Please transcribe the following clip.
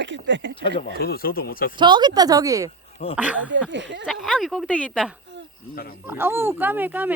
찾아봐. 저도 못 찾았어요. 저기 있다, 저기. 어디 어디? 저기 꼭대기 있다. 잘 안 보여. 어우, 까매 까매.